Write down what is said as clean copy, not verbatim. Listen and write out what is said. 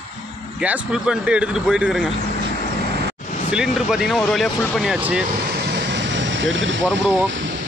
Case full பண்ணிட்டு எடுத்துகிட்டு போயிட்டு இருக்கிறேங்க. சிலிண்டர் பார்த்தீங்கன்னா ஒரு வழியாக ஃபுல் பண்ணியாச்சு. எடுத்துகிட்டு புறப்படுவோம்.